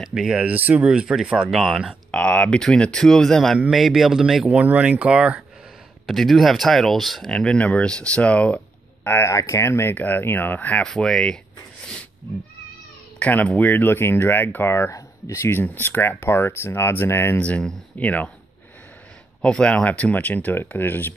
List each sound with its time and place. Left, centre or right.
0.1 s speech: centre
0.5 s speech: right
0.8 s speech: centre
2.0 s speech: centre
4.6 s speech: centre
6.0 s speech: centre
7.2 s speech: centre
9.3 s speech: left
9.9 s speech: left
10.8 s speech: centre
13.2 s speech: left
15.6 s speech: left
17.4 s speech: centre
19.4 s speech: centre; by 21.1 s left